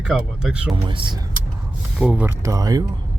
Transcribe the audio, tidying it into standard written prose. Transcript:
Цікаво, так що ось повертаю.